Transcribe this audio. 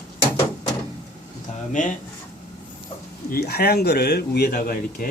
그 다음에 이 하얀 거를 위에다가 이렇게.